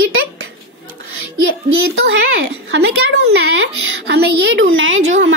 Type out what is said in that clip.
ये तो है। हमें क्या ढूंढना है? हमें ये ढूंढना है जो हमारे।